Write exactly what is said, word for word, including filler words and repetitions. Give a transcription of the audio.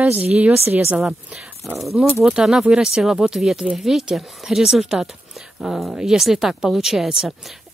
Ее срезала. Ну вот она вырастила вот ветви. Видите, результат, если так получается.